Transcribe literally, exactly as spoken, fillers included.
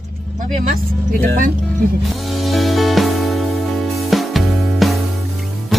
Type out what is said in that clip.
Maaf ya Mas, di Ya. depan.